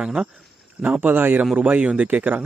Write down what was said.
40,000 ரூபாய் வந்து கேட்குறாங்க.